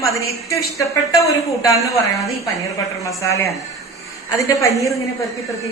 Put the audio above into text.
അതിന് ഏറ്റവും ഇഷ്ടപ്പെട്ട ഒരു കൂട്ടാൻ എന്ന് പറയുന്നത് ഈ പനീർ ബട്ടർ മസാലയാണ്. അതിന്റെ പനീർ ഇങ്ങനെ പെറുക്കി പെറുക്കി.